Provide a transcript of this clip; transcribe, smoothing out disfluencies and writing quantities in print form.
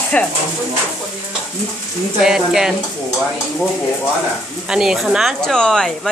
แกน แกน อันนี้ขนาดจอย มา